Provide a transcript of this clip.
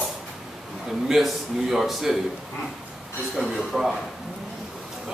and miss New York City, it's going to be a problem.